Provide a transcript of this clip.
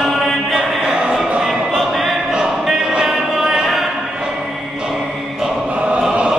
Daddy, she's big woman and bad boy and me.